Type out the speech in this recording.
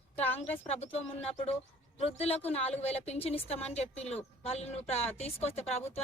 కాంగ్రెస్ ప్రభుత్వం ఉన్నప్పుడు వృద్ధులకు 4000 పింఛన్ ఇస్తామని చెప్పిళ్ళు. వాళ్ళను తీసుకొస్తే ప్రభుత్వం.